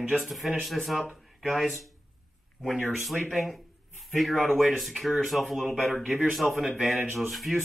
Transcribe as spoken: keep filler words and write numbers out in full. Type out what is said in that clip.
And just to finish this up, guys, when you're sleeping, figure out a way to secure yourself a little better. Give yourself an advantage. Those few